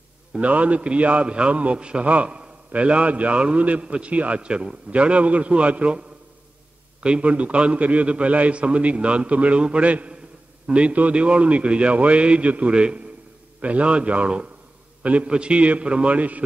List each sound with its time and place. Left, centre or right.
0.3 s a man's voice: right